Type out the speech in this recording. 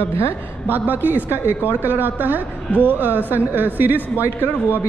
है। बात बाकी इसका एक और कलर आता है, वो सन series white colour, वो अभी।